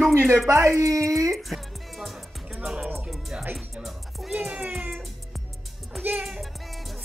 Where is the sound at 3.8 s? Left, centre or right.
Centre.